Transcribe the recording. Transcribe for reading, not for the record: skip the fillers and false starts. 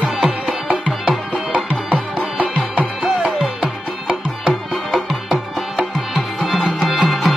(no speech)